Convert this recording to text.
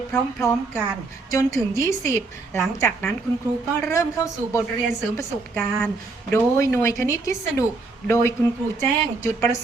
พร้อมๆกันจนถึง 20 หลังจากนั้นคุณครูก็เริ่มเข้าสู่บทเรียนเสริมประสบการณ์ โดยหน่วยคณิตคิดสนุก โดยคุณครูแจ้งจุดประ